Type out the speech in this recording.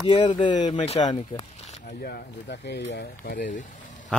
Taller de mecánica. Allá, donde está aquella pared.